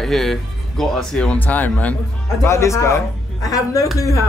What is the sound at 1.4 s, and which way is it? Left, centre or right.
Speech, left.